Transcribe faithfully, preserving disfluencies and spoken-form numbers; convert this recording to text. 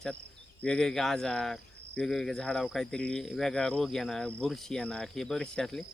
वेगवेगळे आजार, वेगवेगळ्या झाडावर काहीतरी वेगळा रोग येणार, बुरशी येणार, हे बरेचसे असले.